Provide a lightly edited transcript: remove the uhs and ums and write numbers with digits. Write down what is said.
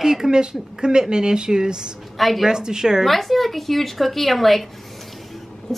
Commitment issues. I do. Rest assured. When I see like a huge cookie, I'm like, it's